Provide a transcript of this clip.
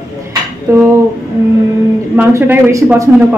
তো মাংসটাই বেশি পছন্দ।